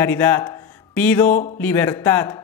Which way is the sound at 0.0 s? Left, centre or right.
Centre.